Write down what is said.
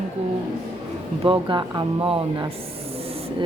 Boga Amona.